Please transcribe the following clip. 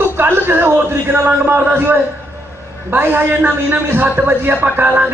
توں کل کسے ہور طریقے نال لنگ ماردا سی اوئے۔ بائی، ہجے نویں نویں سٹ وجی آ، پکا لنگ۔